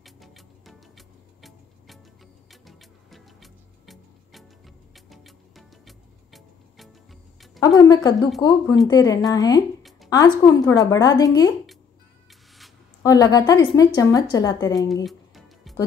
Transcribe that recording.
अब हमें कद्दू को भूनते रहना है। आंच को हम थोड़ा बढ़ा देंगे और लगातार इसमें चम्मच चलाते रहेंगे। तो